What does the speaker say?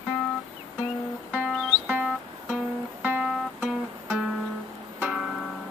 (no speech)